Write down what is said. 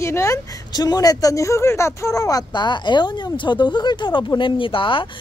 여기는 주문했더니 흙을 다 털어왔다. 에오니움 저도 흙을 털어 보냅니다.